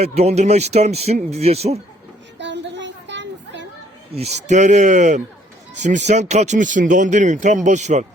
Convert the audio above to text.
Evet, dondurma ister misin diye sor. Dondurma ister misin? İsterim. Şimdi sen kaçmışsın, dondurmayayım. Tam boş ver.